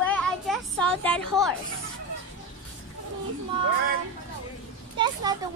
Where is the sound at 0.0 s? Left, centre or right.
Centre.